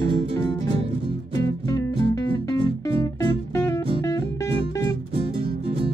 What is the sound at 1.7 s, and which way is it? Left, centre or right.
Music, centre.